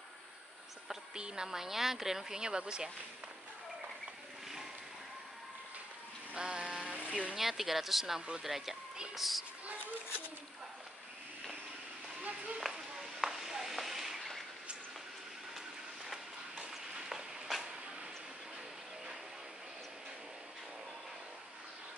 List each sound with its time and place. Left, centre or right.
1.1 s speech: right
6.3 s a sound: right
7.3 s speech: centre
12.2 s speech: right
13.0 s a sound: centre
17.5 s vehicle: centre